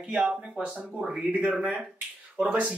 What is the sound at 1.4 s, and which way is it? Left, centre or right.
Speech, right.